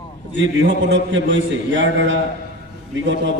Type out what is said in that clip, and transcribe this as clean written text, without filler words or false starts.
যি দৃঢ় পদক্ষেপ লৈছে, ইয়াৰ দ্বাৰা বিগত।